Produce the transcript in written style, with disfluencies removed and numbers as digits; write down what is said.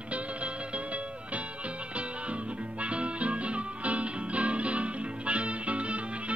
(no speech)